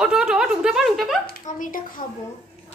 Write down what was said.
ওঠ ওঠ ওঠ, উঠে পড়, উঠে পড়। আমি এটা খাবো।